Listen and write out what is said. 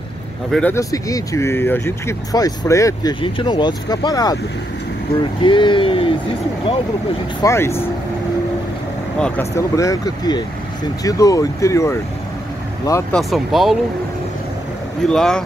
Na verdade é o seguinte, a gente que faz frete, a gente não gosta de ficar parado, porque existe um cálculo que a gente faz. Ó, Castelo Branco aqui, sentido interior. Lá tá São Paulo e lá